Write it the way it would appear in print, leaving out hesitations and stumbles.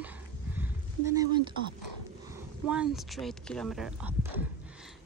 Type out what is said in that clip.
And then I went up, 1 straight kilometer up.